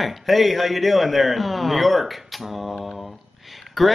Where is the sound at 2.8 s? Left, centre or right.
Centre.